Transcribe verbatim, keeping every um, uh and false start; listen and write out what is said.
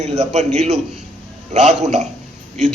నీళ్ళు తప్ప నీళ్లు రాకుండా. ఈ.